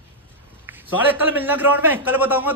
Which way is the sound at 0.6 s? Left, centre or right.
Centre.